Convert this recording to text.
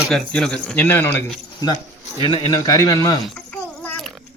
உட்கார், கீழே உட்கார். என்ன வேணும் உனக்கு? இந்தா, என்ன என்ன கறி வேணுமா?